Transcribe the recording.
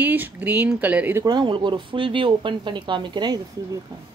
Green colour. இது கூட நான் உங்களுக்கு ஒரு full view open பண்ணி காமிக்கிறேன். இது ஃபுல் வியூ.